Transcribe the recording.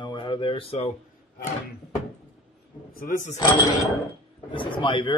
Out of there. So this is my very